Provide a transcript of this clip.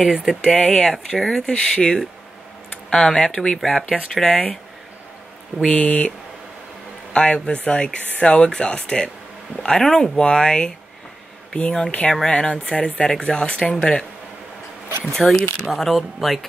It is the day after the shoot. After we wrapped yesterday, I was like so exhausted. I don't know why being on camera and on set is that exhausting, but until you've modeled like